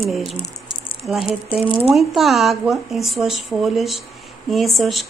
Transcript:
Mesmo. Ela retém muita água em suas folhas e em seus